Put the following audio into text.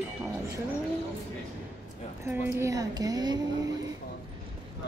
아주 편리하게.